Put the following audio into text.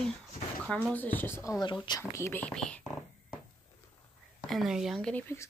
Caramels is just a little chunky baby. And they're young guinea pigs.